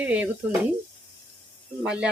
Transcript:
వేగుతుంది. మళ్ళీ.